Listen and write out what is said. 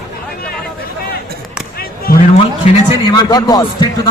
পরের বল খেলেছেন, এবার কিন্তু straight to.